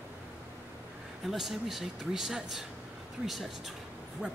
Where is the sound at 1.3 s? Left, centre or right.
Centre.